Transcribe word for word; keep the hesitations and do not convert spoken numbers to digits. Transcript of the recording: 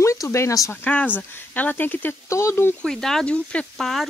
Muito bem na sua casa, ela tem que ter todo um cuidado e um preparo.